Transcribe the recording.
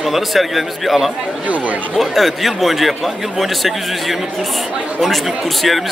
Sergilediğimiz bir alan. Yıl boyunca. Bu, evet, yıl boyunca yapılan, yıl boyunca 820 kurs, 13 bin kursiyerimiz.